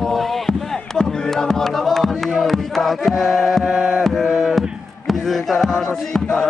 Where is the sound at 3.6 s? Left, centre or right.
Right.